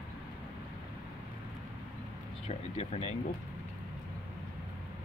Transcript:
Let's try a different angle.